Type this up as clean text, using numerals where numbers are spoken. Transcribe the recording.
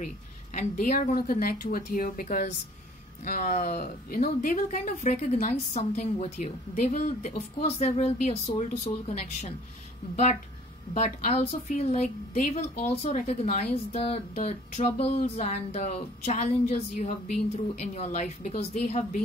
And they are going to connect with you because you know, they will kind of recognize something with you. They will, of course, there will be a soul to soul connection, but I also feel like they will also recognize the troubles and the challenges you have been through in your life, because they have been